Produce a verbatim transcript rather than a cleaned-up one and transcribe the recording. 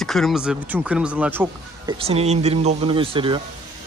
Kırmızı, bütün kırmızılar çok, hepsinin indirimde olduğunu gösteriyor.